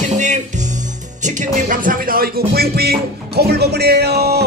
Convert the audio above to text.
치킨님 감사합니다. 아이고 뿌잉뿌잉 거물거물해요.